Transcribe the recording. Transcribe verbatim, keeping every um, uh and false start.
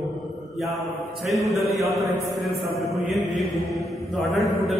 ಯಾವ ಚೈಲ್ಡ್ಹುಡ್ಡಲ್ಲಿ ಯಾವ ಥರ ಎಕ್ಸ್ಪೀರಿಯನ್ಸ್ ಆಗಬೇಕು, ಏನು ಬೇಕು, ಅಡಲ್ಟ್ಹುಡ್ಡಲ್ಲಿ.